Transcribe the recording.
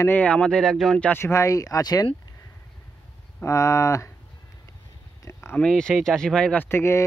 এখানে আমাদের একজন চাষি ভাই আছেন। আমি সেই চাষি ভাইয়ের কাছ থেকে।